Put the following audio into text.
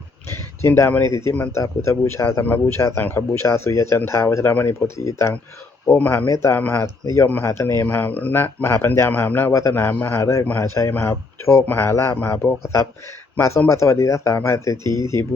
Cindāmaṇi siddhimatā buddhapūjā dhammapūjā saṅghapūjā suriyacandā vajramani bodhicittaṃ. โอมมหาเมตตา มหานิยม มหาเสน่ห์ มหาปัญญา มหาอำนาจวาสนา มหาฤกษ์ มหาชัย มหาโชค มหาลาภ มหาโภคทรัพย์ มหาสมบัติ สวัสดีรักษา มหาเศรษฐี อิทธิบู